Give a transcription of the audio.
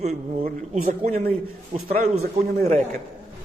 узаконений, устраю узаконений рекет.